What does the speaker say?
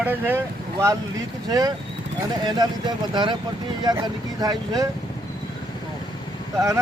પડે છે, વાલ લીક છે અને એના લીધે વધારે પડતી અહીંયા ગંદકી થાય છે. તો આના